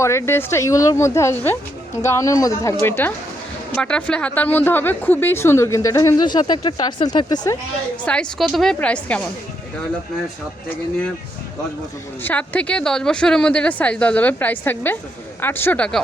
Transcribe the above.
পরের ড্রেসটা ইয়েলোর মধ্যে আসবে, গাউনের মধ্যে থাকবে। এটা বাটারফ্লাই হাতার মধ্যে হবে, খুবই সুন্দর কিন্তু। এটা কিন্তু সাথে একটা টার্সেল থাকতেছে। সাইজ কত ভাই, প্রাইস কেমন? এটা হলো আপনার 7 থেকে নিয়ে 10 বছর পর্যন্ত। 7 থেকে 10 বছরের মধ্যে এটা সাইজ দেওয়া যাবে। প্রাইস থাকবে 800 টাকা।